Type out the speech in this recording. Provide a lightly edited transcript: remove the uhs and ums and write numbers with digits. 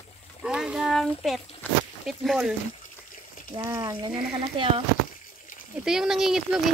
Alagang pet. Pitbull. Yan, ganyan na kalaki oh. Ito yung nangingitlog eh.